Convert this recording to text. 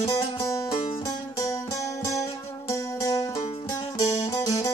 (no speech)